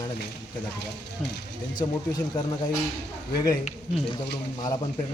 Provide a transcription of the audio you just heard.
Madam आहे मुख्याध्यापिका, त्यांचं मोटिवेशन करणं काही वेगळे आहे. त्यांच्याकडून मला पण प्रेरणा.